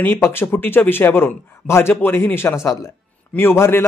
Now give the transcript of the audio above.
यांनी पक्षफुटीच्या विषयावरून भाजपवरही निशाणा साधलाय. मी उभारलेला.